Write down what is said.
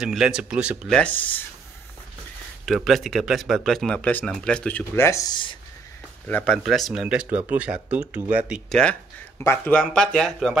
9, 10, 11, 12, 13, 14, 15, 16, 17, 18, 19, 20, 1, 2, 3, 4, 24 ya, 24.